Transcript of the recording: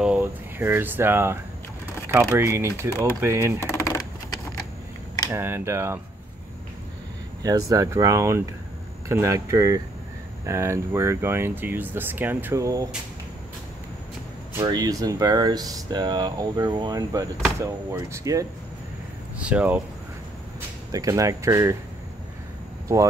So here's the cover you need to open, and has that round connector, and we're going to use the scan tool. We're using Verus, the older one, but it still works good. So the connector plug.